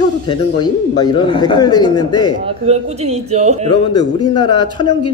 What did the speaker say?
키워도 되는 거임? 막 이런 댓글들이 있는데, 아, 그건 꾸준히 있죠. 여러분들 우리나라 천연기.